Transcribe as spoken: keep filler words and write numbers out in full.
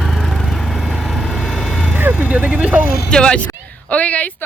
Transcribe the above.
ভিডিওতে কিন্তু সব উঠছে ভাই। ওকে গাইস, তো।